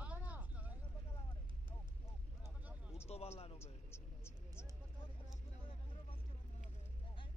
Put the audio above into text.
اتوں والا نو پئے۔